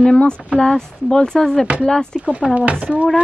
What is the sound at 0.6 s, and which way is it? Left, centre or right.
Speech, centre.